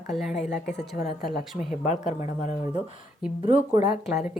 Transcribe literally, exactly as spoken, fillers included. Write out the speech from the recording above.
ಕಲ್ಯಾಣ ಇಲಾಖೆ ಸಚಿವರಾದ ಲಕ್ಷ್ಮಿ ಹೆಬ್ಬಾಳ್ಕರ್ ಮೇಡಮ್ ಅವರದು. ಇಬ್ಬರೂ ಕೂಡ ಕ್ಲಾರಿಫಿ.